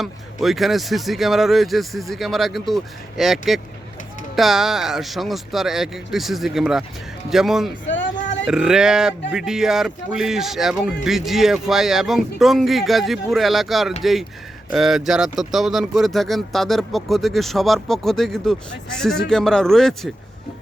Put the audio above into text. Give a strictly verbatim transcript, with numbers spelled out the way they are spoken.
ওইখানে CC camera রয়েছে। CC camera কিন্তু এক একটা সংস্থার এক একটি সিসি ক্যামেরা, যেমন RAB, BDR, police এবং ডিজিএফআই এবং টঙ্গী গাজীপুর এলাকার যেই যারা তত্ত্বাবধান করে থাকেন তাদের পক্ষ থেকে, সবার পক্ষ থেকে কিন্তু সিসি ক্যামেরা রয়েছে।